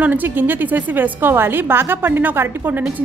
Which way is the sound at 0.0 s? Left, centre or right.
Right.